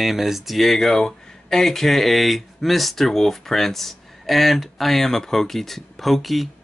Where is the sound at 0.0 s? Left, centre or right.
Centre.